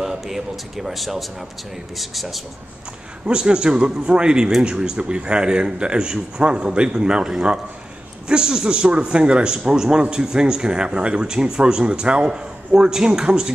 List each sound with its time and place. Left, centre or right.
0.0 s speech: centre
3.3 s speech: right